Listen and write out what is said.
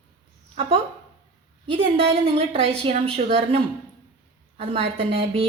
അപ്പോൾ ഇതെന്തായാലും നിങ്ങൾ ട്രൈ ചെയ്യണം. ഷുഗറിനും അതുമാതിരി തന്നെ.